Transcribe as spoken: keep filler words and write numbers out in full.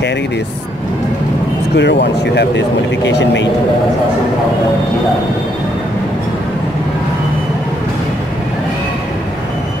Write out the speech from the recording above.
Carry this scooter once you have this modification made.